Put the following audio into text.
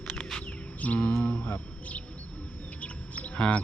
อืมครับ หา